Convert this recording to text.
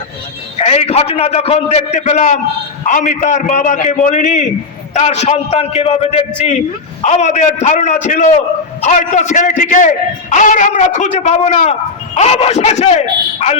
এই ঘটনা যখন দেখতে পেলাম, আমি তার বাবাকে বলিনি তার সন্তানকে এভাবে দেখছি। আমাদের ধারণা ছিল হয়তো ছেলেটিকে আর আমরা খুঁজে পাবো না। অবশেষে।